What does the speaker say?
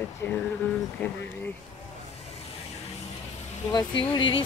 Ok. On voici où Lily?